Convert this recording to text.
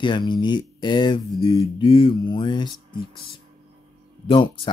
Déterminer f de 2 moins x. Donk, sa.